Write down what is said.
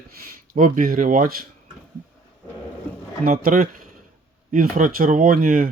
Обігрівач на три інфрачервоні.